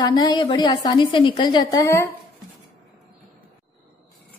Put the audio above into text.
है, ये बड़ी आसानी से निकल जाता है।